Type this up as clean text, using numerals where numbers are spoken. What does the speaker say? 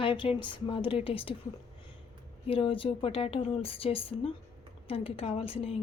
Hi friends, Madhuri tasty food. ఈరోజు potato roles చేస్తున్నా. దానికి కావాల్సిన